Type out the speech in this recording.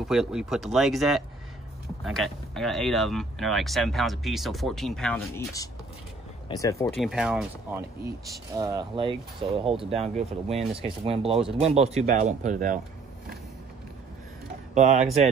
We put the legs at. I got 8 of them, and they're like 7 pounds a piece, so 14 pounds on each. I said 14 pounds on each leg, so it holds it down good for the wind. In case the wind blows. If the wind blows too bad, I won't put it out. But like I said,